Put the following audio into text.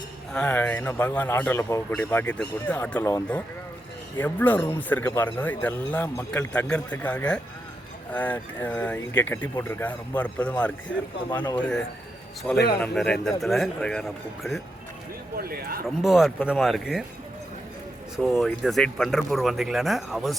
இன்னும் பகவான் ஆட்டோவில் போகக்கூடிய பாக்கியத்தை கொடுத்து ஆட்டோவில் வந்தோம். எவ்வளோ ரூம்ஸ் இருக்குது பாருங்கள். இதெல்லாம் மக்கள் தங்கிறதுக்காக இங்கே கட்டி போட்டிருக்கா. ரொம்ப அற்புதமாக இருக்குது. அற்புதமான ஒரு சோலைவனம் வேறு இந்த இடத்துல. அழகான பூக்கள், ரொம்ப அற்புதமாக இருக்குது. ஸோ இந்த சைட் பண்டர்பூர் வந்தீங்களன்னா அவசியம்.